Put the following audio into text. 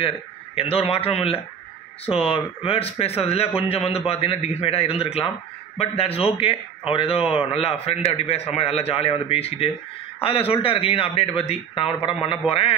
எந்த ஒரு மாற்றமும் இல்லை. ஸோ வேர்ட்ஸ் பேசுகிறதுல கொஞ்சம் வந்து பார்த்தீங்கன்னா டிக்னிஃபைடாக இருந்திருக்கலாம். But that's okay. அவர் ஏதோ நல்லா ஃப்ரெண்டு அப்படி பேசுகிற மாதிரி நல்லா ஜாலியாக வந்து பேசிட்டு அதில் சொல்லிட்டார் க்ளீனாக அப்டேட்டை பற்றி, நான் ஒரு படம் பண்ண போகிறேன்.